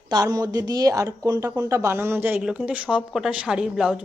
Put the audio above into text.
তার মধ্যে দিয়ে আর কোনটা কোনটা বানানো যায়, এগুলো কিন্তু সব কটা শাড়ির ব্লাউজ।